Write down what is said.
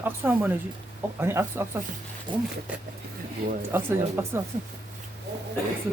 악수 한번 해주. 아니 악수 악수 악수. 악수요 악수 악수. 악수.